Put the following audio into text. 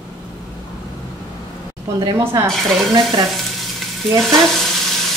Pondremos a freír nuestras piezas.